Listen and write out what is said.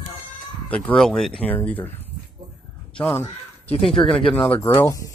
The grill ain't here either. John, do you think you're going to get another grill?